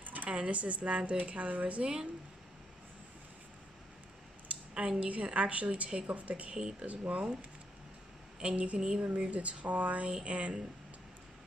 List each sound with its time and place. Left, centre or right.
0.0 s a sound: right
0.3 s a woman's voice: right
1.8 s a woman's voice: centre
4.7 s a woman's voice: right
5.0 s a woman's voice: right
8.4 s a woman's voice: right
8.7 s a woman's voice: centre
9.0 s a woman's voice: right